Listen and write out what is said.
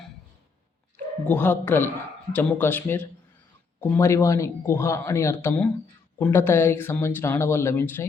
గుహాక్రల్ జమ్మూ కాశ్మీర్. కుమ్మరివాని గుహ అని అర్థము. కుండ తయారీకి సంబంధించిన ఆనవాళ్ళు లభించినాయి.